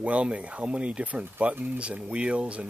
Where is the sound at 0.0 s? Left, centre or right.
Right.